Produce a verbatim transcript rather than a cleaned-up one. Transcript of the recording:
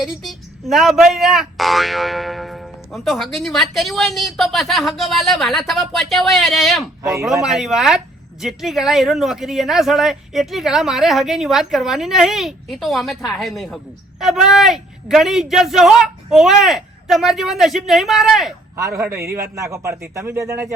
કરી હતી? ના ભાઈ ના. આમ તો હગીની વાત કરી હોય ને તો પાછા હગ વાલા વાલા થવા પહોંચ્યા હોય અરે એમ. હોભળો મારી વાત, જેટલી ગળા હીરો નોકરી એ ના સડાય એટલી ગળા મારે હગેની વાત કરવાની નહીં. એ તો અમે થાહે નહીં હગું. એ ભાઈ, ઘણી ઇજ્જત છે હો. ઓવે, તમારી જેવા નસીબ નહીં મારે. હારું હેડો, એરી વાત નાખો પડતી. તમે બે જણા.